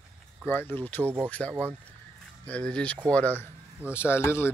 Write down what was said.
Great little toolbox, that one. And it is quite a, when I say little, it